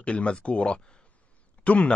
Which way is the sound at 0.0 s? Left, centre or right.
Left.